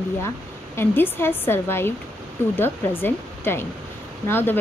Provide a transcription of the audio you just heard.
India, and this has survived to the present time. Now the